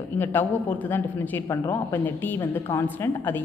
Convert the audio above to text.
இங்கே டவ்வை பொறுத்து தான் டிஃப்ரென்ஷியேட் பண்ணுறோம். அப்போ இந்த டி வந்து கான்ஸ்டன்ட், அதை.